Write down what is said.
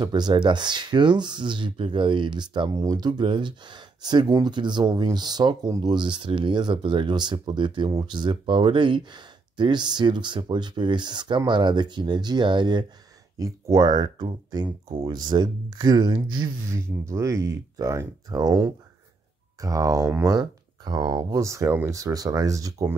Apesar das chances de pegar ele estar muito grande. Segundo, que eles vão vir só com duas estrelinhas, apesar de você poder ter multi Z Power aí. Terceiro, que você pode pegar esses camaradas aqui na diária. E quarto, tem coisa grande vindo aí, tá? Então, calma, calma. Realmente os personagens de começo.